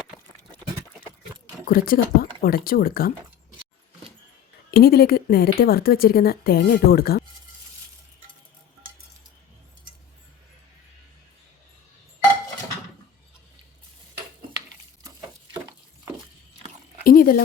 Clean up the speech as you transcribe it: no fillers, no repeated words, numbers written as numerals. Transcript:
കുറച്ച് കപ്പ ഉടച്ചു കൊടുക്കാം. ഇനി ഇതിലേക്ക് നേരത്തെ വറുത്ത് വെച്ചിരിക്കുന്ന തേങ്ങ ഇട്ട് കൊടുക്കാം. ഇനി ഇതെല്ലാം